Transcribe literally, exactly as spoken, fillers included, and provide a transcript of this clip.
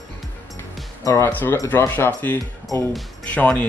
All right, so we've got the drive shaft here, all shiny.